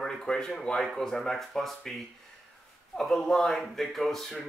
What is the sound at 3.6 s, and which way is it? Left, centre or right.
Speech, centre.